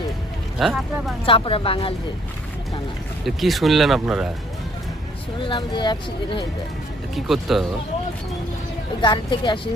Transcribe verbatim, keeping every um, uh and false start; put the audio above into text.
হ্যাঁ। চাপড়া বাঙাল যে থানা। তো কি শুনলেন আপনারা? শুনলাম যে অ্যাক্সিডেন্ট হয়েছে। কি করতো? ওই গাড়ি থেকে অ্যাক্সিডেন্ট।